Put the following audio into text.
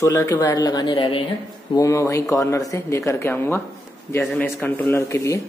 Solar के wire लगाने रह गए हैं, वो मैं वहीं कॉर्नर से लेकर के आऊँगा, जैसे मैं इस कंट्रोलर के लिए।